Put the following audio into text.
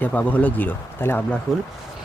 পাবো হলো 0। তাহলে আমরা এখন